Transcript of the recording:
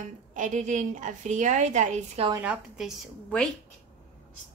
Editing a video that is going up this week.